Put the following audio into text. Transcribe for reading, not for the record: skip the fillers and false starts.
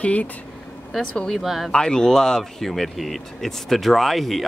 Heat. That's what we love. I love humid heat. It's the dry heat.